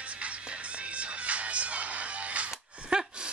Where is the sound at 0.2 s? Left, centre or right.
Right.